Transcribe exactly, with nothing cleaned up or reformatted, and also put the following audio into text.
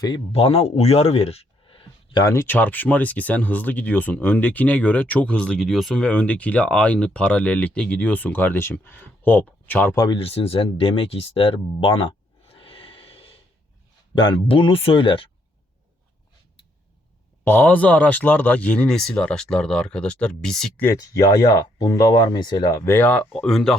Bana uyarı verir. Yani çarpışma riski, sen hızlı gidiyorsun. Öndekine göre çok hızlı gidiyorsun ve öndekiyle aynı paralellikte gidiyorsun kardeşim. Hop, çarpabilirsin sen demek ister bana. Yani bunu söyler. Bazı araçlarda, yeni nesil araçlarda arkadaşlar, bisiklet, yaya bunda var mesela veya önde.